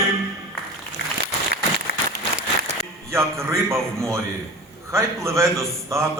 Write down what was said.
Як риба в морі, хай пливе достаток.